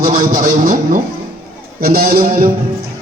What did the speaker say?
പറയുന്നു. എന്തായാലും.